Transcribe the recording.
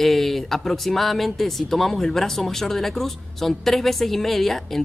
Aproximadamente, si tomamos el brazo mayor de la cruz, son 3 veces y media en